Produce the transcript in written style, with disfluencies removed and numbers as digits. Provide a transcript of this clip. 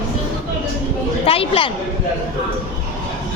তাই প্ল্যান।